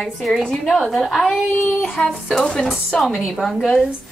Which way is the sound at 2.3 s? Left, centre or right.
Centre.